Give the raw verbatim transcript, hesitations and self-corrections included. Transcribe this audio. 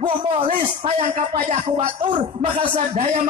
Gumolis hayang kapajah ku batur, maka sadaya.